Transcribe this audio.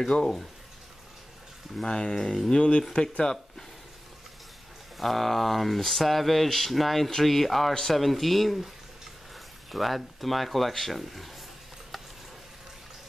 Go. My newly picked up Savage 93R17 to add to my collection.